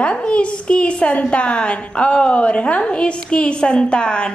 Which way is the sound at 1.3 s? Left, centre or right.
Left.